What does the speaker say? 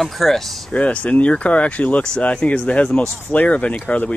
I'm Chris. Chris, and your car actually looks, I think it has the most flair of any car that we